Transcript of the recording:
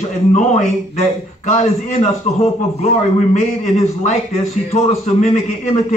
And knowing that God is in us, the hope of glory. We're made in his likeness. He told us to mimic and imitate.